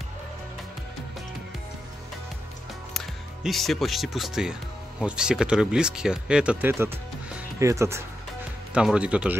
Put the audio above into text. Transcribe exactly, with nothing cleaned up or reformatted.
И все почти пустые. Вот все, которые близкие. Этот, этот, этот. Там вроде кто-то живет.